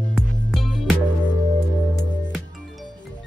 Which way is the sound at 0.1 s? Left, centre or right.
Centre.